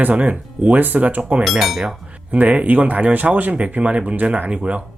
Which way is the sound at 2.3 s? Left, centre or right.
Right.